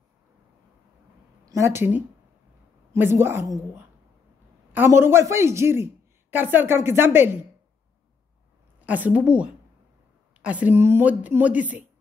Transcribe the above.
Mana trini? Mwezi Mungu arongoa. Amorongoa ifo idjiri. Karisa, karikidza mbeli. Asiribubuwa. Asiri modise.